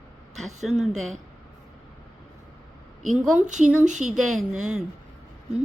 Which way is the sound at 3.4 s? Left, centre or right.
Right.